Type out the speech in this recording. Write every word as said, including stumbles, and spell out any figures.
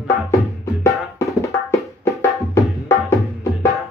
Na din na din na din na.